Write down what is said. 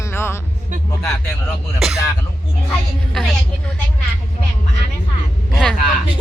น้อง บ่กล้าแต่งแล้วรอบมือน่ะมันด่ากันลงกลุ่ม ใครอยากเห็นหนูแต่งหน้าให้พี่แบงค์มาเลยค่ะ บ่ค่ะ